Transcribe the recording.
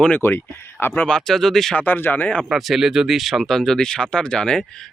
মনে করি। আপনার বাচ্চা যদি সাঁতার জানে, আপনার ছেলে যদি, সন্তান যদি সাঁতার জানে,